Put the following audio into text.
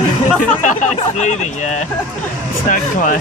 It's bleeding, yeah. It's not quite.